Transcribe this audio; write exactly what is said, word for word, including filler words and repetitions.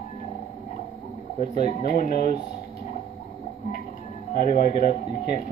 But it's like, no one knows. How do I get up? You can't.